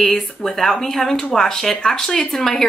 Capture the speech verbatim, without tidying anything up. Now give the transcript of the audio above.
Without me having to wash it. Actually, it's in my hair.